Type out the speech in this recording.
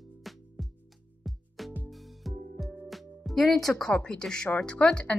You need to copy the shortcode and